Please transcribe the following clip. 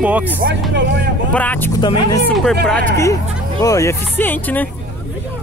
Box. Prático também, né? Super prático e eficiente, né?